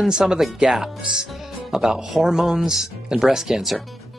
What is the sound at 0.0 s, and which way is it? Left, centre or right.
Speech, centre.